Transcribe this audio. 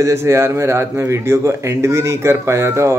वजह से यार मैं रात में वीडियो को एंड भी नहीं कर पाया था।